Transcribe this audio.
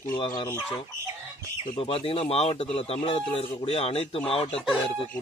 குழுவாக ஆரம்பித்தோம். இப்போ பார்த்தீங்கன்னா மாவட்டத்தில், தமிழகத்தில் இருக்கக்கூடிய அனைத்து மாவட்டத்தில் இருக்கக்கூடிய